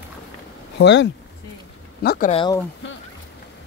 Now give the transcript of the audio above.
Joel. Sí. No creo.